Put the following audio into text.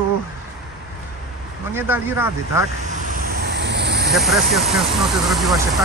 No nie dali rady, tak? Depresja z tęsknoty zrobiła się.